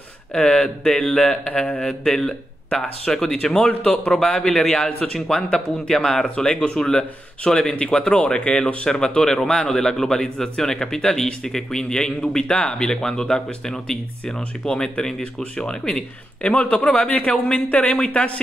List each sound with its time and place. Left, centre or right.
0.3 s a man's voice: centre
1.4 s speech: left
1.8 s a man's voice: centre
3.5 s a man's voice: left
6.3 s a man's voice: left
12.8 s a man's voice: centre
16.4 s speech: left